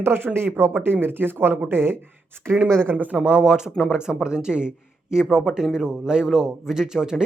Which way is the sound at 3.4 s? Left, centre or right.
Centre.